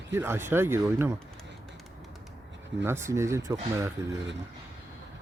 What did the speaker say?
Gir aşağı gir, oynama. Nasıl ineceğini çok merak ediyorum.